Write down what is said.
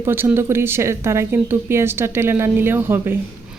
পছন্দ করি তারা কিন্তু পেঁয়াজটা টেলে না নিলেও হবে।